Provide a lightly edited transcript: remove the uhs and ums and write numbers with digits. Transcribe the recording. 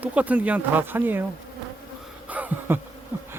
똑같은 그냥 다 산이에요.